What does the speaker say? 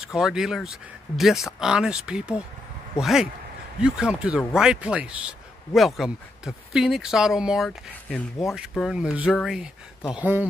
Car dealers, dishonest people? Well, hey, you come to the right place. Welcome to Phoenix Automart in Washburn, Missouri, the home